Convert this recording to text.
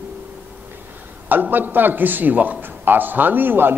अलबत्ता किसी वक्त आसानी वाली।